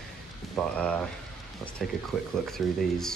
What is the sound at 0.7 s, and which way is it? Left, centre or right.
Speech, centre.